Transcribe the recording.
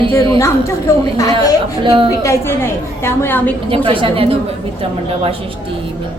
जे ऋण आमच्यावर एवढे आहे ते फिटायचे नाही, त्यामुळे आम्ही खुश म्हणजे प्रशांत एकदम. यादव मित्रमंडळ, वाशिष्ठी.